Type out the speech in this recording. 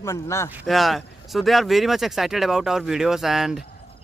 Yeah, so they are very much excited about our videos and.